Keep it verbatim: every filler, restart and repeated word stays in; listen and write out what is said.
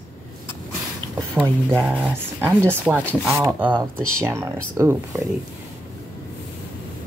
For you guys. I'm just swatching all of the shimmers. Ooh, pretty.